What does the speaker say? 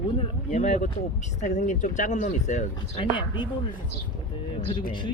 얘 말고 또 비슷하게 생긴 좀 작은 놈이 있어요, 여기 근처에. 아니야, 리본을 샀었거든. 그리고 네.